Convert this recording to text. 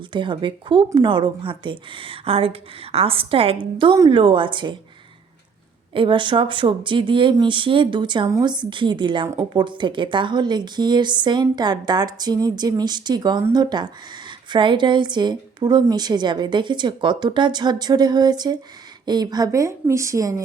হবে খুব নরম হাতে, আর আঁচটা একদম লো আছে। এবার সব সবজি দিয়ে মিশিয়ে 2 চামচ ঘি দিলাম ওপর থেকে, তাহলে ঘিয়ের সেন্ট আর দারচিনির যে মিষ্টি গন্ধটা ফ্রাইড রাইসে পুরো মিশে যাবে। দেখেছো কতটা ঝরঝরে হয়েছে? এইভাবে মিশিয়ে নিলাম।